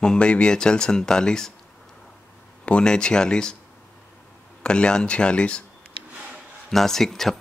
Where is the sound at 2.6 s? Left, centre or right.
Centre.